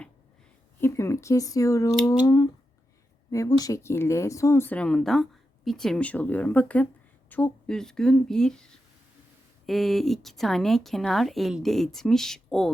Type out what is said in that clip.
İpimi kesiyorum ve bu şekilde son sıramı da bitirmiş oluyorum. Bakın çok düzgün bir iki tane kenar elde etmiş oldum.